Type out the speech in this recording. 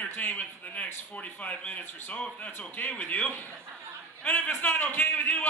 Entertainment for the next 45 minutes or so, if that's okay with you. And if it's not okay with you,